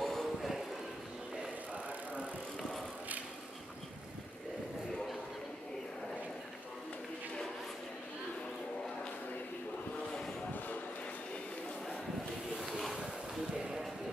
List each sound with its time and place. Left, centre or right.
0.0 s music: centre
1.7 s bicycle: right
9.9 s vehicle: centre
12.5 s boat: centre